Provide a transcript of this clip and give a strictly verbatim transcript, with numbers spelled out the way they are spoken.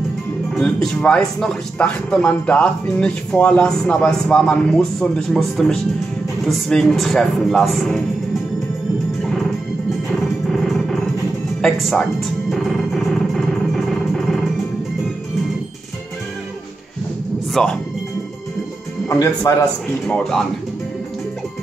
Ich weiß noch, ich dachte, man darf ihn nicht vorlassen, aber es war, man muss und ich musste mich deswegen treffen lassen. Exakt. So. Und jetzt weiter Speed Mode an.